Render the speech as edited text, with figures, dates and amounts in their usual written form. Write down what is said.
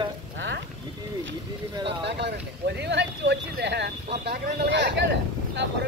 ETV మీద ఉదయం వచ్చిందే.